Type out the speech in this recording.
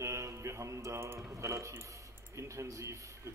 Wir haben da relativ intensiv.